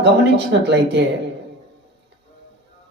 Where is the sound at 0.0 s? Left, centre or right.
Right.